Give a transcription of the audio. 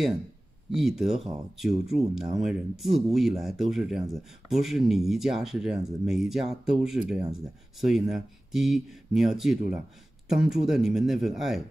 易得好，久住难为人。自古以来都是这样子，不是你一家是这样子，每一家都是这样子的。所以呢，第一，你要记住了，当初的你们那份爱。